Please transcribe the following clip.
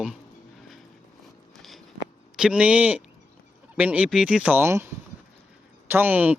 คลิปนี้ เป็น EP ที่2ช่อง